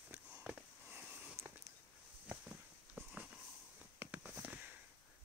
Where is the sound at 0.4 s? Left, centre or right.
Centre.